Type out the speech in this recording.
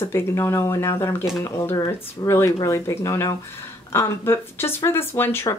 A big no-no, and now that I'm getting older, it's really, really big no-no. But just for this one trip,